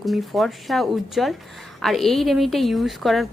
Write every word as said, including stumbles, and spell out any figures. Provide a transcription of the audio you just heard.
ফর্সা, উজ্জ্বল। আর এই রেমেডিটা ইউজ করার।